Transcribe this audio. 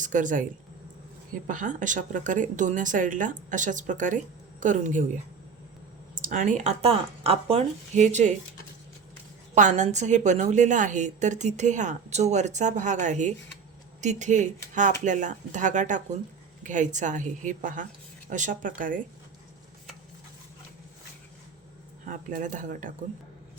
जाईल. हे पहा, अशा प्रकारे दोन्ही साईडला अशाच प्रकारे करून घेऊया. आणि आता आपण हे जे पानांचं हे बनवलेलं आहे, तर तिथे हा जो वरचा भाग आहे तिथे हा आपल्याला धागा टाकून घ्यायचा आहे. हे पहा, अशा प्रकारे हा आपल्याला धागा टाकून.